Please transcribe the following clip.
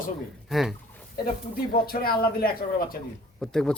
হ্যাঁ। এটা প্রতি বছরে আল্লাহ দিলে একটা করে বাচ্চা দিবে। প্রত্যেক বছর।